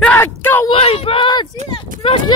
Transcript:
Ah, go away, bird! Fuck you!